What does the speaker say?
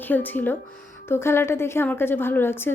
খেলছিল। তো খেলাটা দেখে আমার কাছে ভালো লাগছে।